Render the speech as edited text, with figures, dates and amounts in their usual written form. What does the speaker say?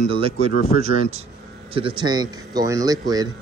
The liquid refrigerant to the tank going liquid.